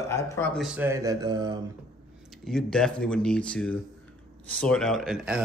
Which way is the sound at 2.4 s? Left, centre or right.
Centre.